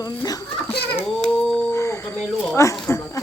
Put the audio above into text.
Koj me lub os.